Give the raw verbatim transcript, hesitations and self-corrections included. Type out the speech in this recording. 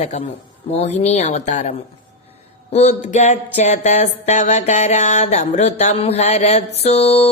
మోహిని అవతారము. ఉద్గచ్చతస్తవ కరాదమృతం హరత్సు.